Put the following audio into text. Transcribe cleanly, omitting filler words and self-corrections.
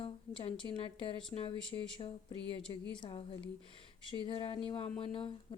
ज्यांची नाट्यरचना विशेष प्रिय जगी जाहली. श्रीधर आणि वामन.